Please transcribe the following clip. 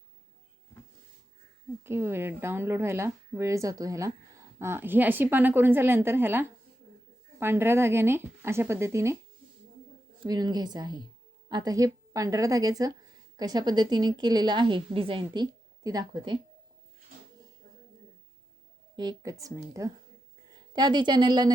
Okay, वेळ download व्हायला वेळ जातो ह्याला. ही अशी पानं करून झाल्यानंतर ह्याला पांढऱ्या धाग्याने अशा पद्धतीने विणून घ्यायचं आहे. आता हे पांढऱ्या धाग्याचं कशा पद्धतीने केलेलं आहे डिझाईन ती ती दाखवते. एकच मिनटं. त्याआधी चॅनलला.